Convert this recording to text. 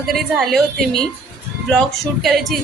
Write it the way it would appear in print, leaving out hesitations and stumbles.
वगैरे झाले होते. मी ब्लॉग शूट करायची.